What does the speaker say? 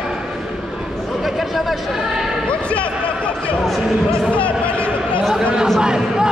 Ну-ка, держи выше. Вот сейчас,